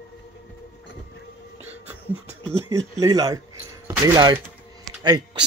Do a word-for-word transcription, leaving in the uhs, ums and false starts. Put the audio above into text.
Lilo. Lilo. Hey.